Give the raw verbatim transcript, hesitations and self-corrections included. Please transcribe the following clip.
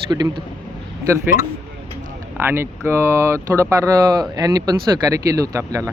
Rescue team तर्फे आणि एक, अ, थोडंफार अ, ह्यांनी पण सहकार्य केलं होतं आपल्याला.